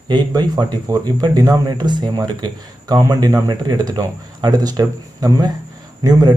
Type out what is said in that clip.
8/44. இப்போ டினாமினேட்டர் சேமாக இருக்குது, காமன் டினாமினேட்டர் எடுத்துட்டோம். அடுத்த ஸ்டெப் நம்ம நியூமரேட்டர்.